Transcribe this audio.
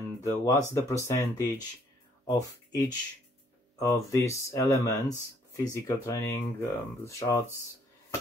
And what's the percentage of each of these elements, physical training, shots,